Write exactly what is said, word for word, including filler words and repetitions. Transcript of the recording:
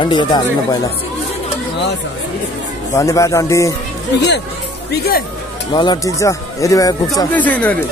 Aunty यता हाल्नु पहिला। धन्यवाद आन्टी। ल ल ठिक छ, यति भए पुग्छ।